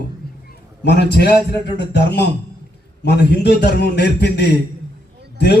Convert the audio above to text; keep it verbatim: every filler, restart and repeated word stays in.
మనం చేయాల్సినటువంటి ధర్మం, మన హిందూ ధర్మం నేర్పింది. దేవుడు.